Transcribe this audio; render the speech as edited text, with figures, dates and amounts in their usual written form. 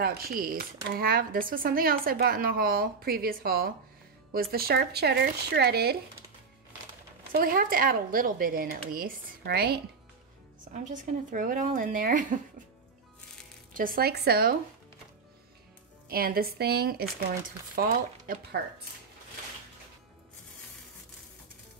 Cheese. This was something else I bought in the haul, previous haul, was the sharp cheddar shredded. So we have to add a little bit in at least, right? So I'm just gonna throw it all in there, just like so. And this thing is going to fall apart.